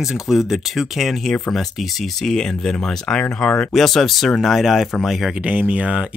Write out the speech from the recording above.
Include the Toucan here from SDCC and Venomized Ironheart. We also have Sir Night Eye from My Hero Academia.